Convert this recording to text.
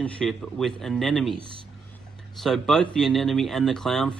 With anemones. So both the anemone and the clownfish.